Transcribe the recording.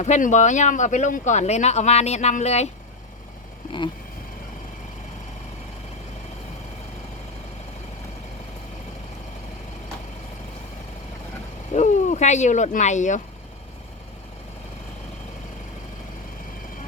เพิ่นบ่ยอมเอาไปลงก่อนเลยเนาะ เอามานี่นำเลย อู้ ใครอยู่รถใหม่อยู่